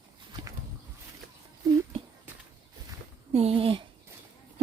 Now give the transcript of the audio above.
นี่